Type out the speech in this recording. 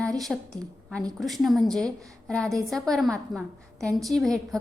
शक्ती आणि कृष्ण म्हणजे राधेचा परमात्मा. त्यांची भेट.